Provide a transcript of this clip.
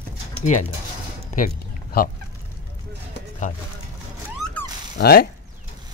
ये लो, फेंक दिया, खाओ, खा लो। आए।